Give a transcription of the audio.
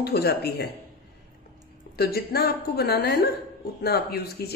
हो जाती है। तो जितना आपको बनाना है ना उतना आप यूज कीजिए।